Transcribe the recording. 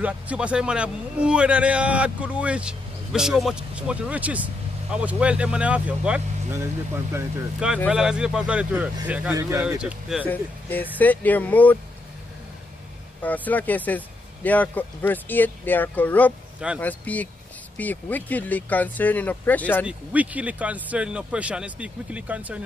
That super say man have more than their heart could wish. We show much riches, how much wealth them man have you. Go on. As long as you live on planet Earth. Can't, as long as you live on planet Earth. Yeah, can't yeah. So they set their mouth. Salakia says they are, verse 8, they are corrupt and speak wickedly concerning oppression. They speak wickedly concerning oppression. They speak wickedly concerning